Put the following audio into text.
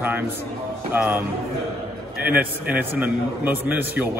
Times, and it's in the most minuscule